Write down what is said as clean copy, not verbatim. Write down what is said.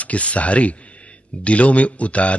के सहारे दिलों में उतार।